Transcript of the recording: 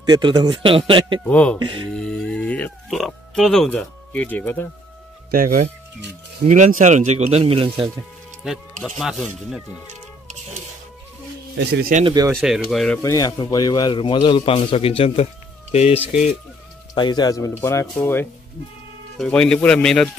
त्यत्रो त हुँदैन होला है। हो, ए, यत्रो यत्रो त हुन्छ केटीहरूको त। त्यहाँको है मिलनसार हुन्छ कि हुँदैन मिलनसार चाहिँ? बदमास हुन्छ नि तिनीहरू। यसरी सानो व्यवसायहरू गरेर पनि आफ्नो परिवारहरू मजाले पाल्न सकिन्छ नि त। त्यसकै लागि चाहिँ आज मैले बनाएको है। बहिनीले पुरा मेहनत।